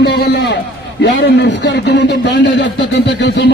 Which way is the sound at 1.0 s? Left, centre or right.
Left.